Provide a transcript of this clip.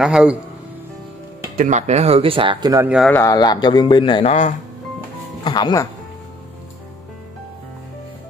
Nó hư trên mạch này, nó hư cái sạc, cho nên là làm cho viên pin này nó hỏng nè.